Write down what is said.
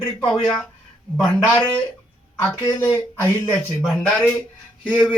Trick पाहूया. भंडारे अकेले अहिल्याचे. भंडारे हे.